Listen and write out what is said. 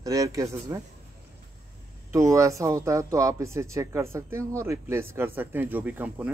Rare cases में। तो ऐसा होता है तो आप इसे चेक कर सकते हैं और रिप्लेस कर सकते हैं जो भी कंपोनेंट।